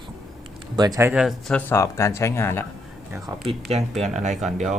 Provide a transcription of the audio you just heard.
เปิดใช้จะทดสอบการใช้งานแล้ว เดี๋ยวขอปิดแจ้งเตือนอะไรก่อนเดี๋ยว